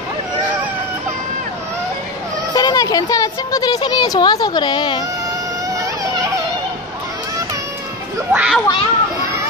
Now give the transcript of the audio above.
세린아 괜찮아. 친구들이 세린이 좋아서 그래.